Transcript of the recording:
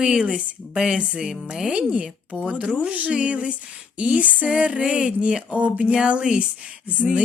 Безіменні подружились і середні обнялись.